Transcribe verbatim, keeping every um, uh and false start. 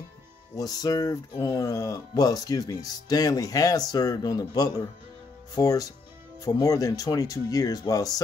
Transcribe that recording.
Was served on, uh, well, excuse me, Stanley has served on the Butler force for more than twenty-two years, while